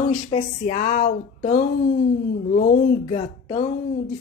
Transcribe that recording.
Especial, tão longa, tão